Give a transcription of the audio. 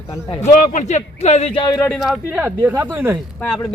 જો પણ કેટલાથી ચાવી રડીને આવતી રહ્યા, દેખાતુંય નહીં. પણ આપણે.